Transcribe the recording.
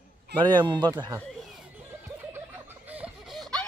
مريم منبطحة.